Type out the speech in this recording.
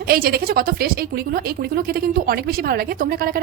এই যে দেখেছো কত ফ্রেশ এই কুড়িগুলো, এই কুড়িগুলো খেতে কিন্তু অনেক বেশি ভালো লাগে। তোমরা কারা কারা